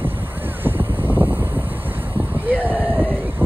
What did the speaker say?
Yay!